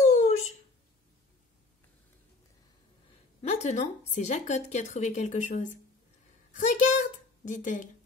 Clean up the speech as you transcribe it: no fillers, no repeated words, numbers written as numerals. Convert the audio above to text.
Rouge. Maintenant, c'est Jacotte qui a trouvé quelque chose. Regarde, dit-elle.